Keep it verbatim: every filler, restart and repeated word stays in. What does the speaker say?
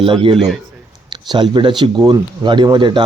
गेलो. सालपीठाची गोण गाडीमध्ये टाक.